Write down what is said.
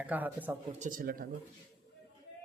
একা হাতে সব করছে ছেলেটা গো।